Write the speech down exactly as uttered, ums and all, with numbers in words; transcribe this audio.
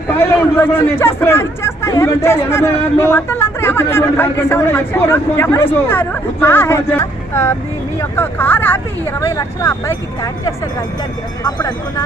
స్థాయిలో ఉంటుందో కూడా నేను చెప్పలేను. ఎందుకంటే ఎనభై ఆరులో వచ్చినటువంటి దానికంటే కూడా ఎక్కువ రెస్పాన్స్ ఈరోజు ఉద్యోగ మీ యొక్క కారు ఆపి ఇరవై లక్షల అబ్బాయికి గ్రాంట్ చేశారు వైద్యానికి. అప్పుడు అనుకున్నాను.